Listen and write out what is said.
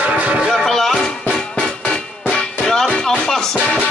Dia telan dan ampas.